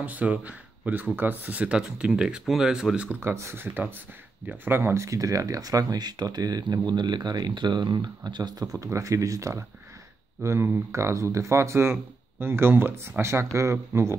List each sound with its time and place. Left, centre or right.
0.0 s speech: right
3.2 s speech: right
8.7 s speech: right